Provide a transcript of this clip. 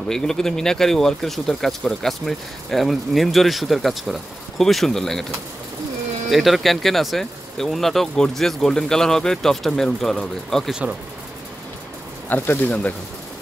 এগুলো কিন্তু মিনাকারি ওয়ার্কের সুতার কাজ করা, কাশ্মীর নিমজরির সুতার কাজ করা, খুবই সুন্দর লেহেঙ্গাটা। তো এটারও can can আছে, তো ওড়নাটাও gorgeous golden colour হবে, টপসটা মেরুন কালার হবে। ওকে সরো, আরেকটা ডিজাইন দেখো।